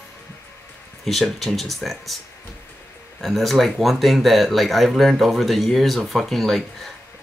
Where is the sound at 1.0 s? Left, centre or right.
Centre.